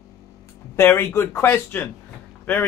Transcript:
Very good question. Very